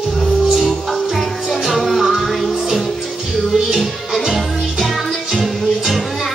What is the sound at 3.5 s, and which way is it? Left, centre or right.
Music, centre.